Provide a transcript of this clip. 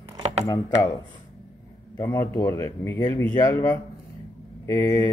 Imantados. Estamos a tu orden. Miguel Villalba.